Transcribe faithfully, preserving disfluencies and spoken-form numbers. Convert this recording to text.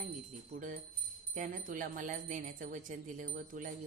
सांगितली. पुढं त्यानं तुला मलाच देण्याचं वचन दिलं व तुला.